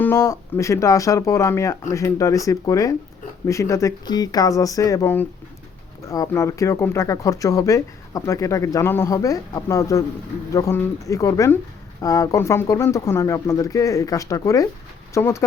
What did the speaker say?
মেশিনটা আসার পর আমি মেশিনটা রিসিভ করে মেশিনটাতে কি কাজ আছে এবং আপনার কীরকম টাকা খরচ হবে আপনাকে এটাকে জানানো হবে। আপনার যখন করবেন, কনফার্ম করবেন, তখন আমি আপনাদেরকে এই কাজটা করে চমৎকার।